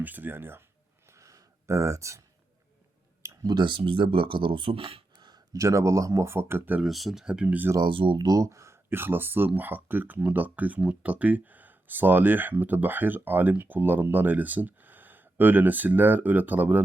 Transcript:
Yani ya. Evet. Bu dersimizde buraya kadar olsun. Cenab-ı Allah muvaffakiyetler versin. Hepimizi razı olduğu, ihlaslı, muhakkik, mudakkik, muttaki, salih, mütebahhir, alim kullarından eylesin. Öyle nesiller, öyle talebeler.